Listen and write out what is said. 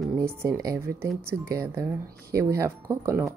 Mixing everything together. Here we have coconut.